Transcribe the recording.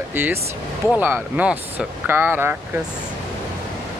Esse Polar. Nossa, caracas.